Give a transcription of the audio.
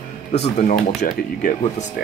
This is the normal jacket you get with the stand.